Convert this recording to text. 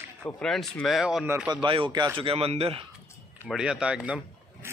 तो फ्रेंड्स मैं और नरपत भाई होके आ चुके हैं मंदिर, बढ़िया था एकदम।